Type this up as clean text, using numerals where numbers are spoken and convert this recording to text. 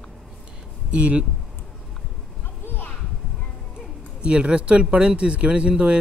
Y el resto del paréntesis que viene siendo